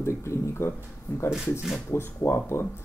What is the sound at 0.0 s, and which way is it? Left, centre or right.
Speech, left.